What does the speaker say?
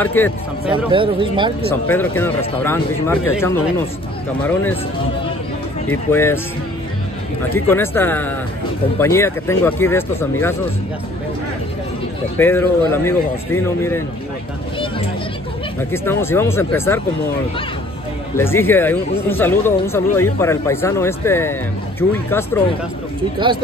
Market. San Pedro. San Pedro Fish Market. San Pedro, aquí en el restaurante Fish Market, echando unos camarones. Y pues aquí con esta compañía que tengo aquí de estos amigazos, de Pedro, el amigo Faustino, miren. Aquí estamos y vamos a empezar como les dije, hay un saludo ahí para el paisano este Chuy Castro. Chuy Castro.